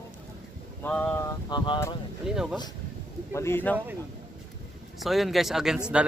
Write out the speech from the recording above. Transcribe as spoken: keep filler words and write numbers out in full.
Mahaharang eh. Malinaw ba? Malinaw. So yun guys, against the